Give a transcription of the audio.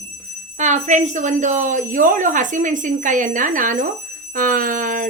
Friends, ಒಂದು 7 ಹಸಿಮೆಣಸಿನ್ಕಾಯನ್ನು ನಾನು.